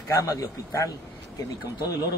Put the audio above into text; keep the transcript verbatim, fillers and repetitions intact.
Cama de hospital que ni con todo el oro.